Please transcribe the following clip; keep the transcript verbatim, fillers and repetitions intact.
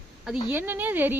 அது என்னன்னே தெரியல.